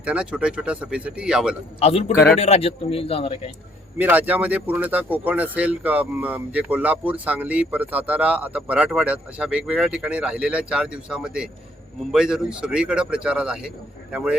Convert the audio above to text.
त्यांना छोट्या छोट्या सभेसाठी यावं लागतं. अजून कुठे कुठे राज्यात तुम्ही जाणार आहे काय? मी राज्यामध्ये पूर्णतः कोकण असेल, म्हणजे कोल्हापूर, सांगली, परत सातारा, आता मराठवाड्यात अशा वेगवेगळ्या ठिकाणी राहिलेल्या 4 दिवसामध्ये मुंबई धरून सगळीकडे प्रचारात आहे. त्यामुळे.